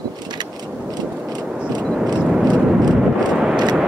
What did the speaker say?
(no speech)